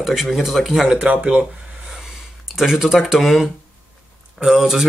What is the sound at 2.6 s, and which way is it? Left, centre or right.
Speech, centre.